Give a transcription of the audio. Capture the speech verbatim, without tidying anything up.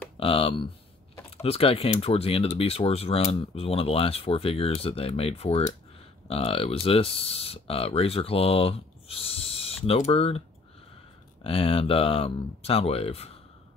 Um, this guy came towards the end of the Beast Wars run. It was one of the last four figures that they made for it. Uh, it was this, uh, Razorclaw, Snowbird, and um, Soundwave.